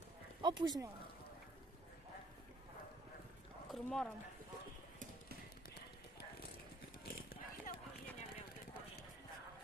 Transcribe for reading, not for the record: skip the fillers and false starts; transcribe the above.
Opóźniony. Kormoran.